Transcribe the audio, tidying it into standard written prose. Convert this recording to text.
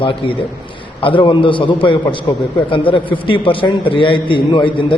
ಬಾಕಿ ಇದೆ. ಅದರ ಒಂದು ಸದುಪಯೋಗ ಪಡಿಸ್ಕೋಬೇಕು. ಯಾಕಂದರೆ 50% ರಿಯಾಯಿತಿ ಇನ್ನೂ 5 ದಿನದಲ್ಲಿ.